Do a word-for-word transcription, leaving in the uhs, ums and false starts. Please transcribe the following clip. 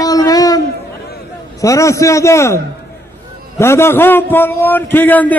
Polvon Sariosiyodan Dadaxon polvon kelgan.